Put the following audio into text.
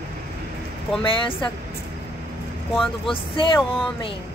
Começa quando você, homem,